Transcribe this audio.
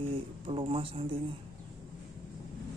Pelumas nanti ini.